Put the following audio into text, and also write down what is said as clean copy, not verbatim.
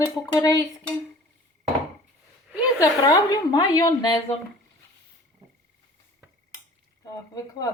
По-корейськи. І заправлю майонезом. Так, викладаю.